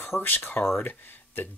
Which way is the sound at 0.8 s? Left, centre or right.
Left.